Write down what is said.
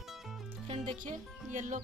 Friend देखिए yellow.